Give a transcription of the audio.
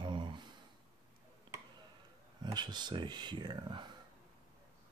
Let's just say here.